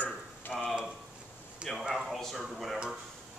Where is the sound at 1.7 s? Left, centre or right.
Centre.